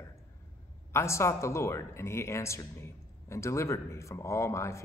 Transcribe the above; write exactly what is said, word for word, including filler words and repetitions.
I sought the Lord, and he answered me, and delivered me from all my fears.